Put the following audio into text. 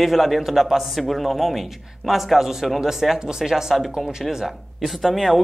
Lá dentro da pasta segura normalmente. Mas caso o seu não dê certo, você já sabe como utilizar. Isso também é